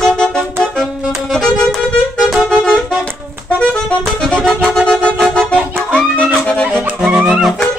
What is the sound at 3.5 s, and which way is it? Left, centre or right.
Music, centre.